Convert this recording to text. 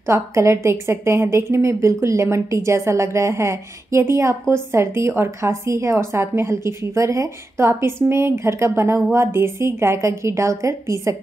तो आप कलर देख सकते हैं, देखने में बिल्कुल लेमन टी जैसा लग रहा है। यदि आपको सर्दी और खांसी है और साथ में हल्की फीवर है तो आप इसमें घर का बना हुआ देसी गाय का घी डालकर पी सकते।